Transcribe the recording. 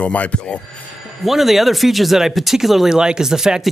a MyPillow. One of the other features that I particularly like is the fact that